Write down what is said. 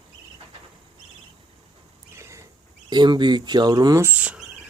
En büyük yavrumuz.